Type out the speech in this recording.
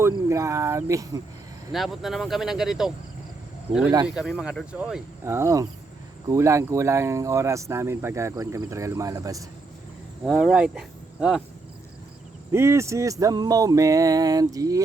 Grabe. Inabot na naman kami ng ganito. Pero Kulang. enjoy kami mga dudes, oy. Oo. Kulang, kulang ang oras namin pagka kuwan kami talaga lumalabas. Alright. Ah. This is the moment.